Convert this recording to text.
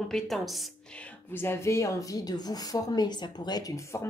Compétences. Vous avez envie de vous former, ça pourrait être une formation.